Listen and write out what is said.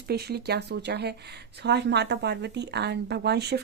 Specially क्या सोचा है। सो आज माता पार्वती एंड भगवान शिव।